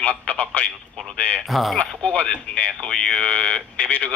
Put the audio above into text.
まったばっかりのところで、今そこがですね、そういうレベルが。